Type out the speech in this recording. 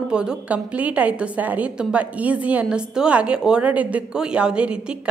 ನೋಡ್ಬೋದು, ಕಂಪ್ಲೀಟ್ ಆಯಿತು ಸ್ಯಾರಿ. ತುಂಬ ಈಸಿ ಅನ್ನಿಸ್ತು. ಹಾಗೆ ಓಡಾಡಿದ್ದಕ್ಕೂ ಯಾವುದೇ ರೀತಿ.